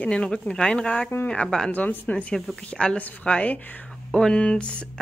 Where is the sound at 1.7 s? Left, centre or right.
Left.